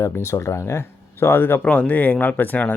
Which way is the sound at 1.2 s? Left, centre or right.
Left.